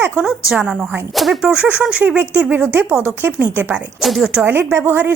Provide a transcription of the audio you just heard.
এখনো জানানো হয়নি। তবে প্রশাসন সেই ব্যক্তির বিরুদ্ধে পদক্ষেপ নিতে পারে। যদিও টয়লেট ব্যবহারের